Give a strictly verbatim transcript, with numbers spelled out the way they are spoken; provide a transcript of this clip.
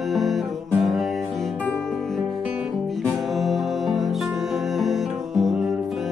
Mai di voi, non vi lascerò.